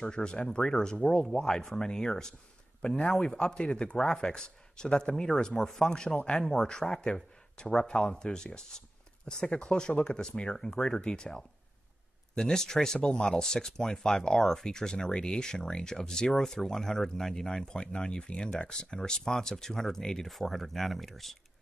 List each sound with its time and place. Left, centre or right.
0.0 s speech: centre